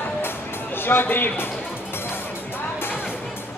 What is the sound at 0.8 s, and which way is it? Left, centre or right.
Speech, left.